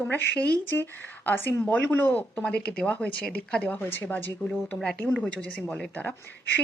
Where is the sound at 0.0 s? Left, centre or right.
Left.